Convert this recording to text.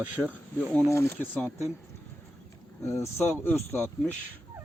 Yaklaşık bir 10-12 santim sağ üst atmış.